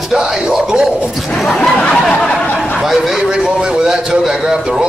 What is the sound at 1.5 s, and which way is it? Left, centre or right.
Speech, centre.